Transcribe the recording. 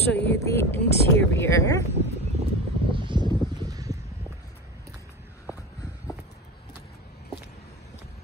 Show you the interior.